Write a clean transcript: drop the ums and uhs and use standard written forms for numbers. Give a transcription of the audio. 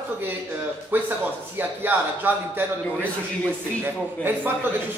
Che questa cosa sia chiara già all'interno del Movimento 5 Stelle è il fatto che ci